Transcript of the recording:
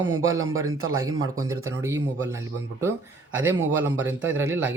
Mobile ನಂಬರಿಂದ login ಮಾಡ್ಕೊಂಡಿರ್ತಾರೆ ನೋಡಿ, ಈ ಮೊಬೈಲ್ನಲ್ಲಿ ಬಂದ್ಬಿಟ್ಟು ಅದೇ ಮೊಬೈಲ್ ನಂಬರಿಂದ ಇದರಲ್ಲಿ ಲಾಗಿನ್.